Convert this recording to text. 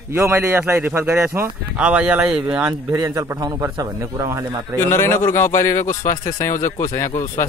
यो मैले यसलाई रिफर गरेको छु, अब यसलाई भेरी अञ्चल पठाउनुपर्छ भन्ने कुरा उहाँले मात्रै। यो नरायणपुर गाउँपालिकाको स्वास्थ्य संयोजक को छ? यहाँको स्वास्थ्य?